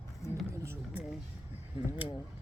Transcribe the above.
Ano subo?